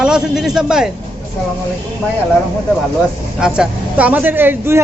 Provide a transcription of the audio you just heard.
ভালো আছেন দিন ইসলাম ভাই? আসসালামু আলাইকুম ভাই, আল্লাহর রহমতে ভালো আছি। আচ্ছা, তো আমাদের এই দুই